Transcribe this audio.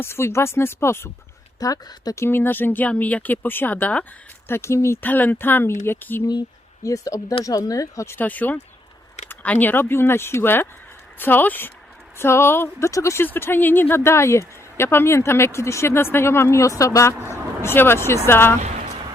Swój własny sposób, tak? Takimi narzędziami, jakie posiada, takimi talentami, jakimi jest obdarzony, chodź Tosiu, a nie robił na siłę coś, do czego się zwyczajnie nie nadaje. Ja pamiętam, jak kiedyś jedna znajoma mi osoba wzięła się za